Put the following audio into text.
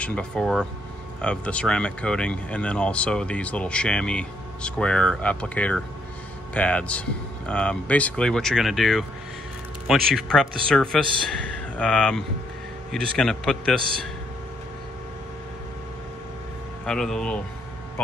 Before of the ceramic coating, and then also these little chamois square applicator pads. Basically what you're going to do once you've prepped the surface, you're just going to put this out of the little